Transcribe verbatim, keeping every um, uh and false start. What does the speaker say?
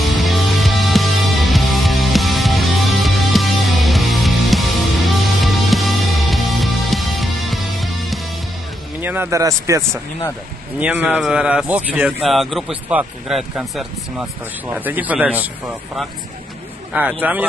Мне надо распеться. Не надо. Не надо распеться. В общем, группа Истфак играет концерт семнадцатого числа. Отойди подальше. В Фракции. А, там не